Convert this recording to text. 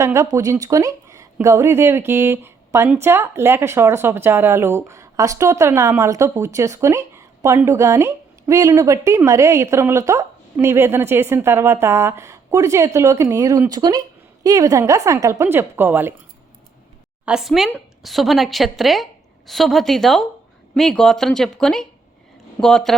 పూజించుకొని గౌరీదేవికి పంచ లేక షోడశోపచారాలు అష్టోత్తర నామాలతో పూజ చేసుకుని పండు కానీ వీలును బట్టి మరే ఇతరములతో నివేదన చేసిన తర్వాత కుడి చేతిలోకి నీరు ఉంచుకుని ఈ విధంగా సంకల్పం చెప్పుకోవాలి. అస్మిన్ శుభనక్షత్రే శుభతిథౌ మీ గోత్రం చెప్పుకొని గోత్ర.